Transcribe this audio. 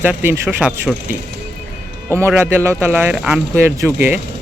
367। ওমর রাদিয়াল্লাহু তাআলার আনহুয়ের যুগে।